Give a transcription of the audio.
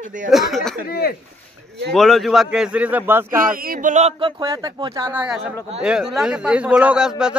बोलो जुआ केसरी से बस का। ई ब्लॉग को खोया तक पहुंचाना है हम लोग को। इस ब्लॉग।